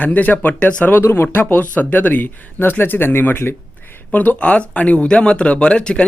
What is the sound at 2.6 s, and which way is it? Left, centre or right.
Speech, left.